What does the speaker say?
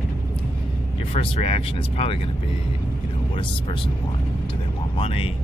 Your first reaction is probably going to be, what does this person want? Do they want money?